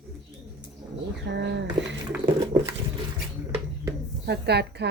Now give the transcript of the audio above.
นี่ค่ะ ผักกาดข